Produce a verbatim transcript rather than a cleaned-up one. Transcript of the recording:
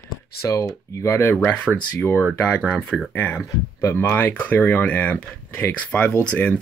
So you gotta reference your diagram for your amp, but my Clarion amp takes five volts in,